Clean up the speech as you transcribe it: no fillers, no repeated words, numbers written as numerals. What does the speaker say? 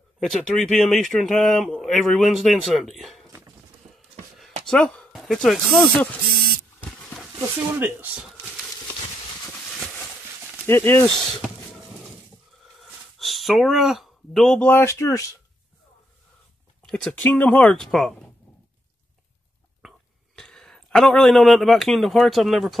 It's at 3 p.m. Eastern Time every Wednesday and Sunday. So, it's an exclusive. Let's see what it is. It is Sora Dual Blasters. It's a Kingdom Hearts pop. I don't really know nothing about Kingdom Hearts. I've never played.